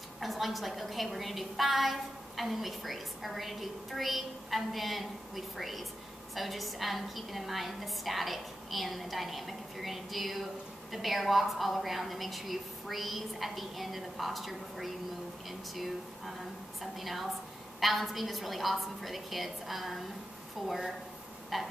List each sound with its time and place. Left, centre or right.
0.2 s a woman's voice: centre